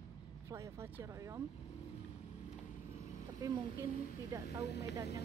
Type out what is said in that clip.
Flyover Ciroyom, tapi mungkin tidak tahu medan yang